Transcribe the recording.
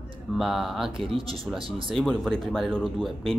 Ma anche Ricci sulla sinistra. Io vorrei primare loro due.